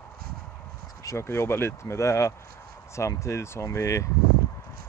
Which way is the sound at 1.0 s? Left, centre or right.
Left.